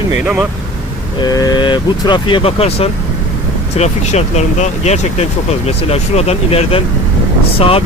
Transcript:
Düşünmeyin ama bu trafiğe bakarsan trafik şartlarında gerçekten çok az. Mesela şuradan ileriden sağa.